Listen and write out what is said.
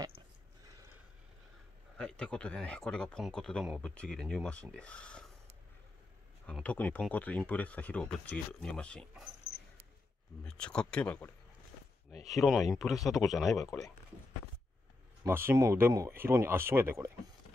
はい、ってことでね、これがポンコツどもをぶっちぎるニューマシンです。特にポンコツインプレッサヒロをぶっちぎるニューマシン。めっちゃかっけえばい、これ。ね、ヒロのインプレッサとこじゃないばい、これ。マシンも腕もヒロに圧勝やで、これ。